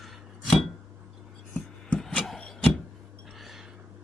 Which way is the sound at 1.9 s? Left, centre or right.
Centre.